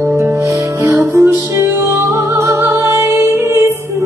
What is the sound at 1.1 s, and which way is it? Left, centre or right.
Music, right.